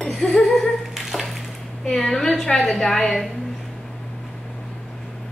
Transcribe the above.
And I'm going to try the diet.